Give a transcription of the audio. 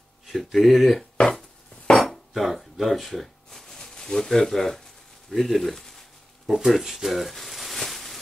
4. Так, дальше. Вот это, видели? Пупырчатая.